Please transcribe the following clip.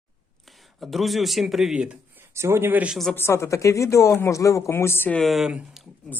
Друзі, усім привіт! Сьогодні вирішив записати таке відео, можливо, комусь.